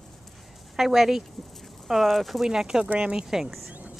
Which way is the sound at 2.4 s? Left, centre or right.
Centre.